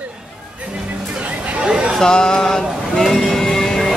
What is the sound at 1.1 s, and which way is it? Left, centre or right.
Chatter, right.